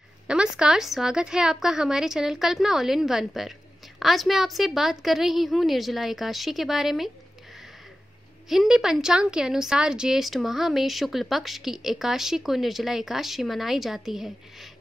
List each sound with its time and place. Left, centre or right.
0.3 s a woman's voice: centre
8.5 s a woman's voice: centre